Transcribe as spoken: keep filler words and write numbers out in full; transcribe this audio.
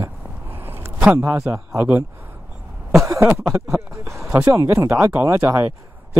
Pass 唔 pass 啊，考官？頭先我唔記得同大家講咧，就係。